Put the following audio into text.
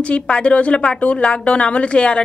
10 రోజుల పాటు లాక్డౌన్ అమలు చేయాలని.